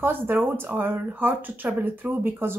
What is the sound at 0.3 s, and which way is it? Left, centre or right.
Speech, right.